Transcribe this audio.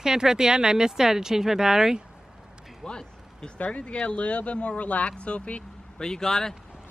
Canter at the end. I missed it. I had to change my battery. He was. He's starting to get a little bit more relaxed, Sophie, but you got to.